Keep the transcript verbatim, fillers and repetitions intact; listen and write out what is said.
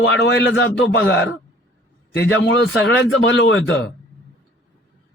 वाढवायला जातो पगार, त्याच्यामुळं सगळ्यांचं भलं होतं.